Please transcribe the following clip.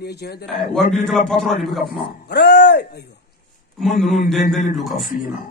Wajulikɛla patɔrɔn de bɛ ka kuma. Kuma ninnu dɛndɛnnen don ka f'i ɲɛna.